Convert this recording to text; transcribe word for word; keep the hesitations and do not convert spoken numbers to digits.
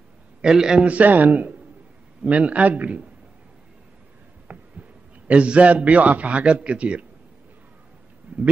الإنسان من أجل الذات بيقع في حاجات كتير.